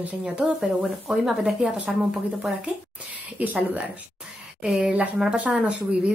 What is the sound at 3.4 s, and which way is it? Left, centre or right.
Speech, right.